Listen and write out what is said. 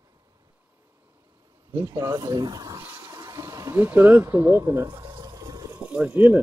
Muita água ainda. E o trânsito louco, né? Imagina.